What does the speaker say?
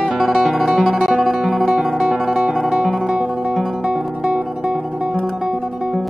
(no speech)